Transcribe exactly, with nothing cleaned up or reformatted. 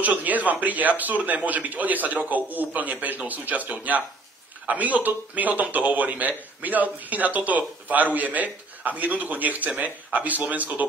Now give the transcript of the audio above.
Čo dnes vám príde absurdné, môže byť o desať rokov úplne bežnou súčasťou dňa. A my o, to, my o tomto hovoríme, my na, my na toto varujeme a my jednoducho nechceme, aby Slovensko do